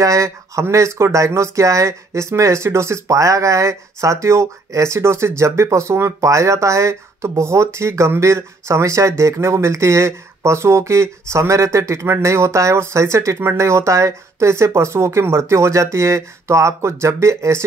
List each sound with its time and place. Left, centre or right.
0.0 s speech: right